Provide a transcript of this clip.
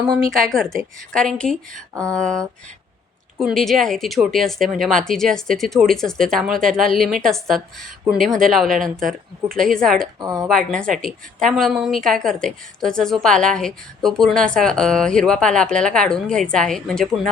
मग मी काय करते, कारण की कुंडी जी आहे ती छोटी असते, म्हणजे माती जी असते ती थोडीच असते, त्यामुळे त्याला लिमिट असतात कुंडीमध्ये लावल्यानंतर कुठलंही झाड वाढण्यासाठी. त्यामुळे मग मी काय करते, त्याचा जो पाला आहे तो पूर्ण असा हिरवा पाला आपल्याला काढून घ्यायचा आहे, म्हणजे पुन्हा.